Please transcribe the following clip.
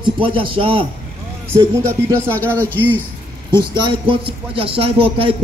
Se pode achar. Segundo a Bíblia Sagrada diz, buscar enquanto se pode achar, invocar enquanto